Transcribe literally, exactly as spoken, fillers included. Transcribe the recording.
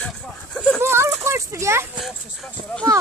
Mom, I want to close yeah? Mom.